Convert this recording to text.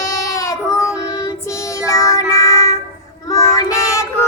ঘুম ছিল না মনে।